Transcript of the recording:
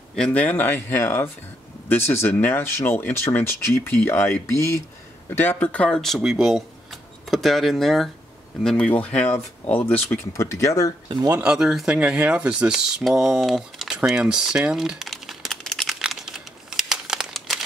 And then I have, this is a National Instruments GPIB adapter card, so we will put that in there, and then we will have all of this we can put together. And one other thing I have is this small Transcend.